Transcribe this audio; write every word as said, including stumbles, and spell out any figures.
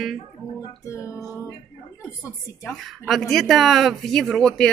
Вот, э, ну, в соцсетях. А где-то в Европе?